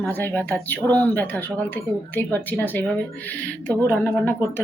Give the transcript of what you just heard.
মাজায় ব্যথা, চরম ব্যথা, সকাল থেকে উঠতেই পারছি না সেইভাবে, তবু রান্নাবান্না করতে।